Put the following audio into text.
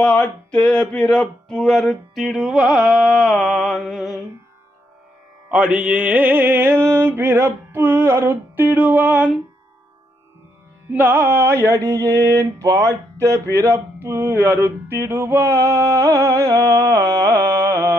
பார்த்த பிறப்பு அறுத்திடுவான். அடியேல் பிறப்பு அறுத்திடுவான். நாயடியேன் பார்த்த பிறப்பு அறுத்திடுவான்.